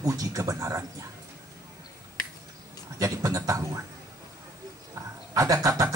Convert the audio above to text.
Uji kebenarannya. Jadi pengetahuan. Ada kata.